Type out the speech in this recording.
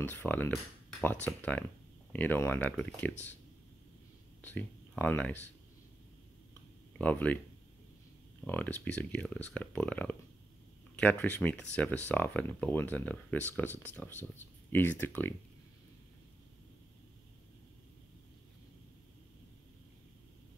Fall in the pot sometime. You don't want that with the kids. See? All nice. Lovely. Oh, this piece of gill, just got to pull that out. Catfish meat itself is soft, and the bones and the whiskers and stuff, so it's easy to clean.